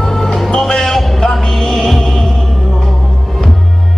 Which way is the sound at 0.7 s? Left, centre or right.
Centre.